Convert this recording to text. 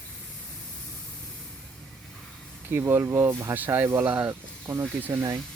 কি বলবো, ভাষায় বলার কোনো কিছু নাই।